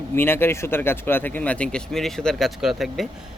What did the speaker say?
মিনাকারি সুতার কাজ করা থাকবে, ম্যাচিং কাশ্মীরি সুতার কাজ করা থাকবে।